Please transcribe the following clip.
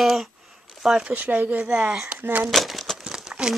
Here, Vipush logo there, and then on